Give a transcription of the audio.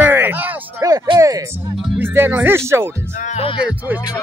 Hey, we stand on his shoulders. Don't get it twisted.